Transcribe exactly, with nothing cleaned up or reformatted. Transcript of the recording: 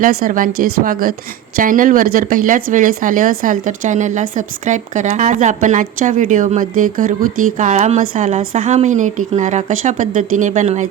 सर्वांचे स्वागत. चॅनलवर जर पहिल्याच वेळेस आले असाल तर चॅनलला सबस्क्राईब करा. आज आपण आजच्या व्हिडिओमध्ये घरगुती काळा मसाला सहा महिने टिकणारा कशा पद्धतीने बनवायचा.